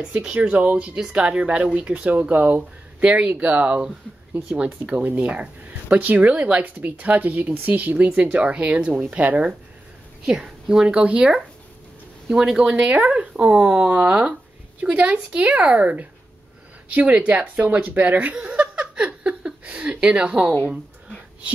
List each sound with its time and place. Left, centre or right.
0.1 s speech: right
10.2 s speech: centre
12.4 s speech: centre
18.4 s a sound: centre
19.7 s a woman's voice: centre